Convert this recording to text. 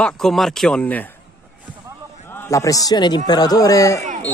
Va con Marchionne. La pressione di Imperatore.